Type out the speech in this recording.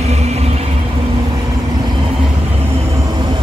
(no speech)